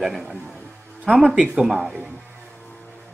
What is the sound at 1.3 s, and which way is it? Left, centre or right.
Speech, centre.